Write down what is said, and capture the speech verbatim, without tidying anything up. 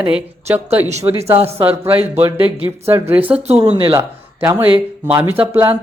चक्क ईश्वरीचा surprise birthday गिफ्टचा ड्रेसच चोरून नेला. त्यामुळे मामीचा प्लॅन.